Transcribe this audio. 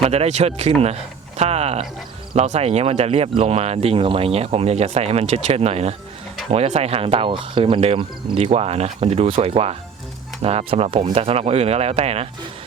มันจะได้เชิดขึ้นนะ ถ้า เราใส่อย่างเงี้ยมันจะเรียบลงมาดิ่งลงมาอย่างเงี้ยผมอยากจะใส่ให้มันเชิดๆหน่อยนะผมก็จะใส่หางเต่าคือเหมือนเดิมดีกว่านะ มันจะดูสวยกว่า นะครับสำหรับผมแต่สำหรับคนอื่นก็แล้วแต่นะ